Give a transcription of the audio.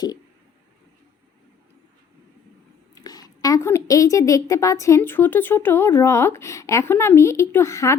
এখন এই যে দেখতে পাচ্ছেন ছোট ছোট রগ, এখন আমি একটু হাত